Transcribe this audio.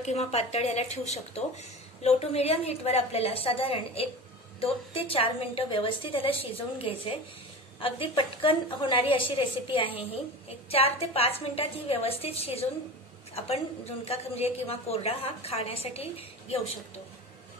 किंवा पातळ याला ठेवू शकतो. Low to medium हीटवर आपल्याला साधारण 2 ते 4 मिनिटं व्यवस्थित याला शिजवून घ्यायचे. अगदी पटकन होणारी अशी रेसिपी आहे ही. एक 4 ते 5 मिनिटात ही व्यवस्थित शिजवून आपण झुणका खमरी किंवा कोरडा हा खाण्यासाठी घेऊ शकतो.